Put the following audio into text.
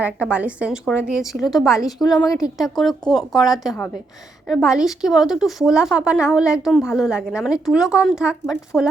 আর একটা বালিশ চেঞ্জ করে দিয়েছিল। তো বালিশগুলো আমাকে ঠিকঠাক করে করাতে হবে। বালিশ কি বলতো, একটু ফোলা ফাঁপা না হলে একদম ভালো লাগে না, মানে তুলো কম থাক বাট ফোলা।